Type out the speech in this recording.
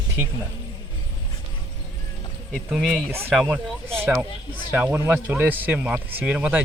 ঠিক না। এই তুমি এই শ্রাবণ মাস চলে এসছে, শিবের মাথায়।